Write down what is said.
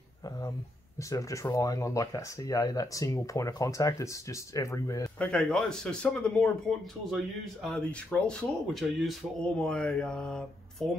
Instead of just relying on like that CA, that single point of contact, it's just everywhere. Okay guys, so some of the more important tools I use are the scroll saw, which I use for all my form.